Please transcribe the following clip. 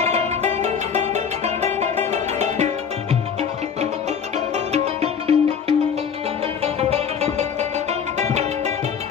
(no speech)